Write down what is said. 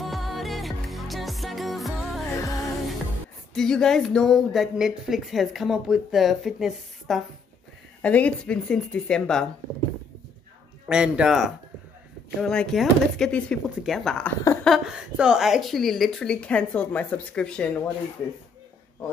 Did you guys know that Netflix has come up with the fitness stuff? I think it's been since December. And they were like, yeah, let's get these people together. So I actually literally canceled my subscription. What is this? Oh,